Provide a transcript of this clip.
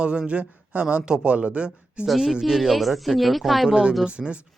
Az önce hemen toparladı. İsterseniz geriye alarak tekrar GPS sinyali kontrol kayboldu. edebilirsiniz.